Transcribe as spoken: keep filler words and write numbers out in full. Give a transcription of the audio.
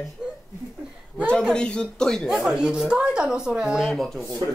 無茶ぶりすっといて。え、これいつ書いたのそれ。これ今ちょこ。